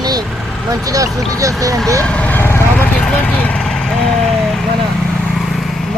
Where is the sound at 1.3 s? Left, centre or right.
Right.